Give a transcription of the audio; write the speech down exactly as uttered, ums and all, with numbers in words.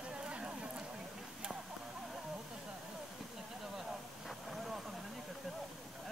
Nu, tas, kaip sakydavo, būdavo toks dalykas, kad.